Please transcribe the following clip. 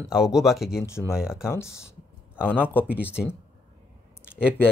I will go back again to my accounts. I will now copy this thing, API.